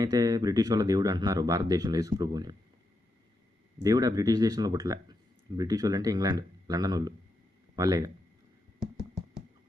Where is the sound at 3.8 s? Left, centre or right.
Centre.